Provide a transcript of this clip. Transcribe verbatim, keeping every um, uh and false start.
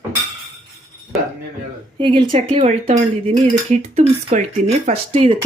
ಈಗ ಇಲ್ಲಿ ಚಕ್ಲಿ ಒಳ್ ತೊಗೊಂಡಿದ್ದೀನಿ. ಇದಕ್ಕೆ ಹಿಟ್ಟು ತುಂಬಿಸ್ಕೊಳ್ತೀನಿ ಫಸ್ಟ್ ಇದಕ್ಕೆ.